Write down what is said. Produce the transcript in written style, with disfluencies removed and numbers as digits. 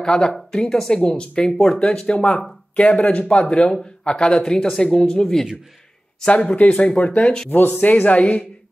Cada 30 segundos, porque é importante ter uma quebra de padrão a cada 30 segundos no vídeo. Sabe por que isso é importante? Vocês aí